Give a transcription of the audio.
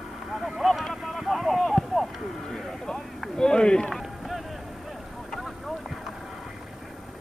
Ei.